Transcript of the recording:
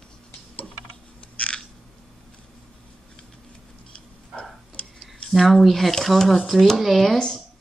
Now we have total 3 layers.